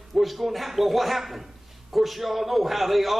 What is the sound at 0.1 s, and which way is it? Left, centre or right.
A man's voice, centre.